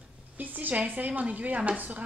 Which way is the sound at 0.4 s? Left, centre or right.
Right.